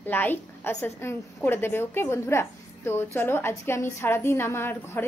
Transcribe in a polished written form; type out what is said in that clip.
Like করে দেবে। ওকে বন্ধুরা, তো চলো আজকে আমি সারাদিন আমার ঘরে।